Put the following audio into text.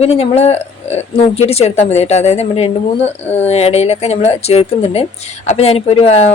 പിന്നെ നമ്മൾ നോക്കിയിട്ട് ചേർത്താൽ മതി കേട്ടോ. അതായത് നമ്മൾ 2-3 ഇടയിലൊക്കെ നമ്മൾ ചേർക്കുന്നുണ്ട്. അപ്പോൾ ഞാനിപ്പോൾ ഒരു